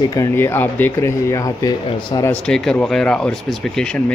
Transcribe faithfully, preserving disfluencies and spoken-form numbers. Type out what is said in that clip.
Second, ये आप देख रहे हैं यहाँ पे सारा स्टिकर वगैरह और स्पेसिफिकेशन में।